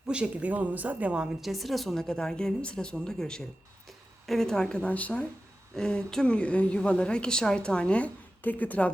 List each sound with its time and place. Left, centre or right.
0.1 s a woman's voice: centre
1.4 s a woman's voice: centre; by 8.9 s left